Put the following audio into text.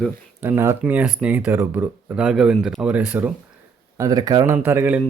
ನನ್ನ ಆತ್ಮೀಯ ಸ್ನೇಹಿತರೊಬ್ಬರು, ರಾಘವೇಂದ್ರ ಅವರ ಹೆಸರು. ಆದರೆ ಕಾರಣಾಂತರಗಳಿಂದ.